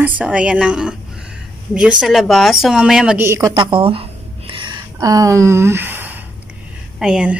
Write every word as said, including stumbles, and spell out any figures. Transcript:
So, ayan ang view sa labas. So, mamaya mag-iikot ako. Um, ayan.